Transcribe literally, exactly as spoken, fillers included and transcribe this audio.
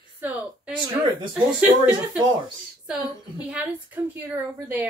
So, anyway. Screw it. This whole story is a farce. So he had his computer over there.